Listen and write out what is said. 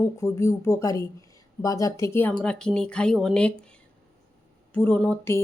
খুবই উপকারী। বাজার থেকে আমরা কিনে খাই অনেক পুরনো তেল।